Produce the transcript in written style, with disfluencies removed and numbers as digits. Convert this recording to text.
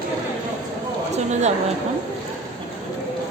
চলে যাবো এখন।